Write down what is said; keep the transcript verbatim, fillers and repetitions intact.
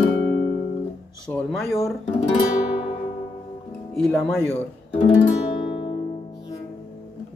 Sol mayor y La mayor.